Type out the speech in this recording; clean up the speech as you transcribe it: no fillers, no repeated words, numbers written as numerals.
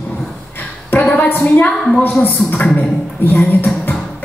Продавать меня можно сутками. Я не труп.